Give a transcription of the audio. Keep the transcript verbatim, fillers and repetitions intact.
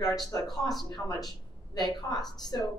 Regards to the cost and how much they cost. So.